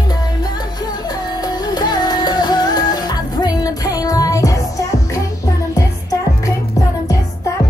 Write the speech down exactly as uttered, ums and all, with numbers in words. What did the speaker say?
날 만큼 아름다워. I bring the pain like this, that pink venom, this that pink venom, this that.